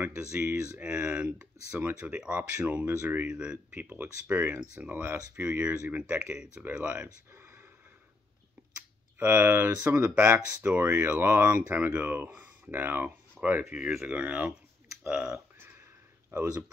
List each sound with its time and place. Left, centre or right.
0.0 s speech: right
3.3 s speech: centre
3.9 s speech: right
7.3 s a sound: right
9.2 s speech: right
13.7 s speech: centre
14.0 s speech: centre
16.3 s speech: right